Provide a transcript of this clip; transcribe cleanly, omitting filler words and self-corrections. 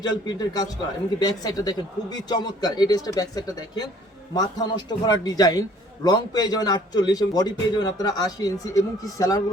Digital প্রিন্টের কাজ করা। এবং কি ব্যাক সাইডটা দেখেন, খুবই চমৎকার। এই ড্রেসটা ব্যাক সাইডটা দেখেন, মাথা নষ্ট করার ডিজাইন। লং পেয়ে যাবেন 48 এবং বডি পেয়ে যাবেন আপনারা 80 ইঞ্চি। এবং কি সেলারগুলো।